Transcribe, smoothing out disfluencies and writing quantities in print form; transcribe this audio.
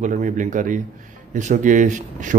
Colour में blink कर रही है। इस वक्त ये शो।